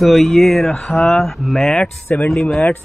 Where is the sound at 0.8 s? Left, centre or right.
Centre.